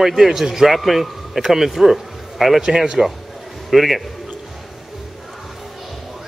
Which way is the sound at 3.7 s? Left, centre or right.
Centre.